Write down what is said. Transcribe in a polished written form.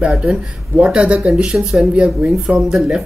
Pattern, what are the conditions when we are going from the left